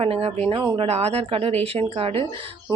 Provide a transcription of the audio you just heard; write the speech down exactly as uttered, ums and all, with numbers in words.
பண்ணுங்கள் அப்படின்னா உங்களோட ஆதார் card, ration card.